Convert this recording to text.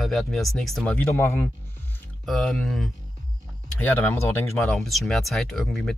Werden wir das nächste Mal wieder machen. Ja, da werden wir uns auch, denke ich mal, da auch ein bisschen mehr Zeit irgendwie mit.